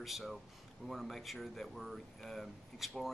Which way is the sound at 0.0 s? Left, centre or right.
Centre.